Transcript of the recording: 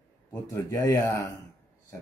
Putrajaya.